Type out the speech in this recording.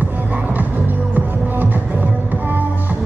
Can you with me?